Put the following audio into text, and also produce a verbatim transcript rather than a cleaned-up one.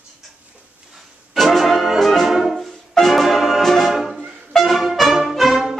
(no speech)